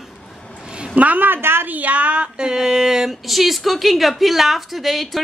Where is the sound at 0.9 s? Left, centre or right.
Right.